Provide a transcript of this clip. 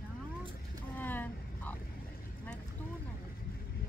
Down and up. Let go. Now let me.